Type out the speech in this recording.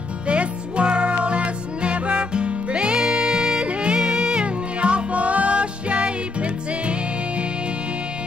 This world has never been in the awful shape it's in.